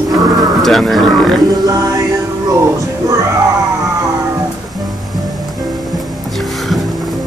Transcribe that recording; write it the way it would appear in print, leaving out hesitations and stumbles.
Down there anymore. The lion roars.